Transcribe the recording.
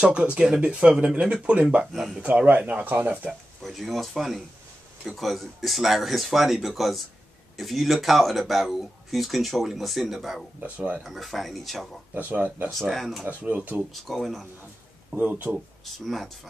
Chocolate's getting a bit further than me. Let me pull him back, man, because right now I can't have that. But do you know what's funny? Because it's like, it's funny because if you look out of the barrel, who's controlling what's in the barrel? That's right. And we're fighting each other. That's right. That's right. That's real talk. What's going on, man? Real talk. It's mad, fam.